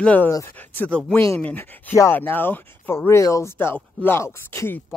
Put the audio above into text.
Love to the women, y'all know. For reals though, Locs, keep